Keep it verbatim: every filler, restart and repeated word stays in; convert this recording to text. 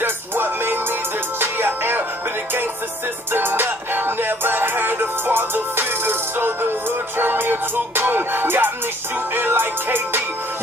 That's what made me the G I am. Been a gangster since the nut. Never had a father figure, so the hood turned me into a goon. Got me shooting like K D.